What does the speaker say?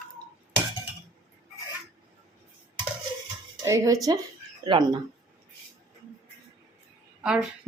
এই হয়েছে রান্না। আর।